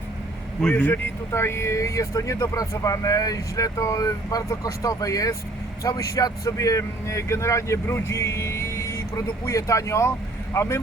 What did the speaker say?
Bo jeżeli tutaj jest to niedopracowane, źle to bardzo kosztowe jest, cały świat sobie generalnie brudzi i produkuje tanio, a my